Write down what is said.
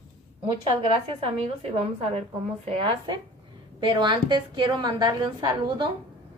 Muchas gracias, amigos, y vamos a ver cómo se hace. Pero antes quiero mandarle un saludo.